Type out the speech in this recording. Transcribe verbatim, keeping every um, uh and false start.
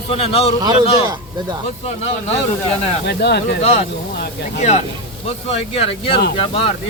બસો ને નવ રૂપિયા નવ, બસો નવ નવ રૂપિયા ને બોલો દસ, અગિયાર, બસો અગિયાર, અગિયાર રૂપિયા, બાર.